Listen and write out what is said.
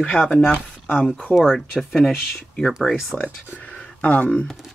You have enough cord to finish your bracelet.